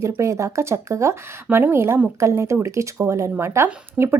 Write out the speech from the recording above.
ఎగిరిపోయేదాకా చక్కగా మనం ఇలా ముక్కల్ని అయితే ఉడికించుకోవాలన్నమాట. ఇప్పుడు.